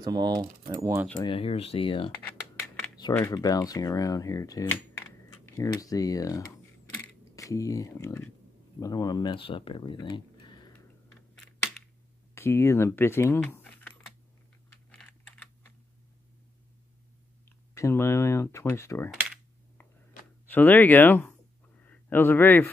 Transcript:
Them all at once. Oh yeah, here's the, sorry for bouncing around here too. Here's the key. I don't want to mess up everything. Key and the bitting. Pin by Toy Story. So there you go. That was a very